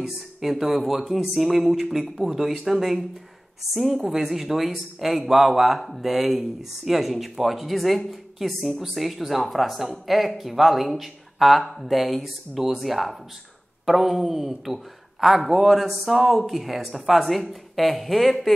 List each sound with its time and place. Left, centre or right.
0.0 s a woman's voice: centre